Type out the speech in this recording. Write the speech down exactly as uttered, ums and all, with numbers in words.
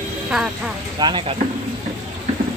खा खा. का नाही खात?